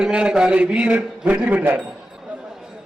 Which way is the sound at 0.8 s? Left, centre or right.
Right.